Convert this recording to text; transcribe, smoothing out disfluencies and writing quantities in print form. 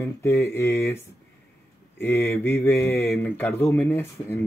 Vive en cardúmenes, en